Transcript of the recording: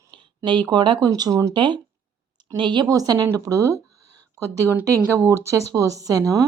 నెయ్యి కూడా కొంచెం ఉంటే నెయ్యి పోసానండి. ఇప్పుడు కొద్దిగా ఉంటే ఇంకా ఊడ్చేసి పోసాను.